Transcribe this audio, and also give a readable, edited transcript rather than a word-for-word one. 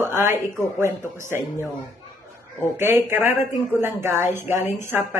Ay ikukwento ko sa inyo. Okay, kararating ko lang guys, galing sa